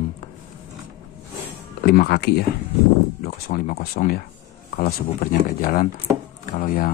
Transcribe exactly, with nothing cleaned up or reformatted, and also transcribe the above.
lima kaki ya, dua nol lima nol ya. Kalau subwoofernya nggak jalan. Kalau yang